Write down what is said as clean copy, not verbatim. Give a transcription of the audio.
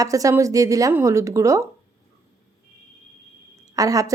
half চা চামচ দিয়ে দিলাম হলুদ গুঁড়ো আর হাফ চা